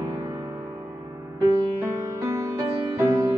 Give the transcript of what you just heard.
(no speech)